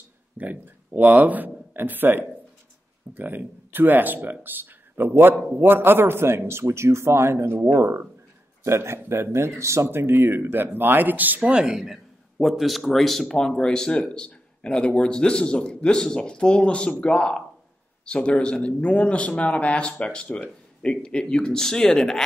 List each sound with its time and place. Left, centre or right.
0.4 s speech: right
9.8 s speech: right
11.7 s a man's voice: centre